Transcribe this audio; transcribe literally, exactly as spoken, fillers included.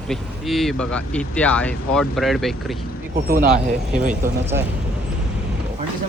ही बघा, इथे आहे hot bread bakery. ही कुठून आहे? हे बघ, इथूनच आहे.